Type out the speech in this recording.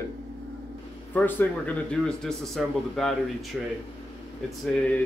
First thing we're going to do is disassemble the battery tray. It's a